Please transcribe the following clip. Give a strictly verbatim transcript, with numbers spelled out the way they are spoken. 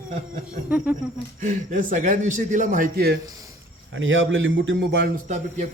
हे सगळ्यांविषयी तिला माहिती आहे. आणि हे आपलं लिंबू टिंबू बाळ नुसतं आपलं.